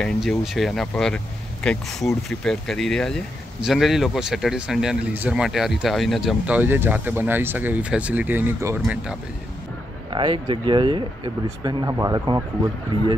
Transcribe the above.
Tent જેવું છે, એના પર કંઈક ફૂડ પ્રિપેર કરી રહ્યા છે. જનરલી લોકો સેટરડે, સન્ડે અને લીઝર માટે આ રીતે આવીને જમતા હોય છે. જાતે બનાવી શકે એવી ફેસિલિટી એની ગવર્મેન્ટ આપે છે. આ એક જગ્યાએ એ બ્રિસ્બેનના બાળકોમાં ખૂબ જ પ્રિય.